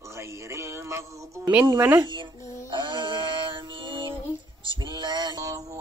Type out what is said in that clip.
Ghairil maghdubi. Amin gimana? Amin. Bismillah.